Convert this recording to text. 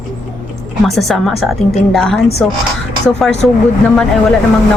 Masasama sa ating tindahan. So, so far so good naman ay wala namang.